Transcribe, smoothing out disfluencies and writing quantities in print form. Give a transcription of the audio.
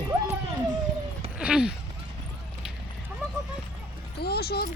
Tu shoes.